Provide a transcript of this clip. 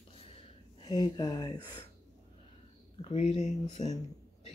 Hey guys, greetings and